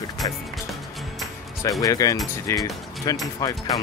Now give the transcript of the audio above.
Present. So we're going to do £25.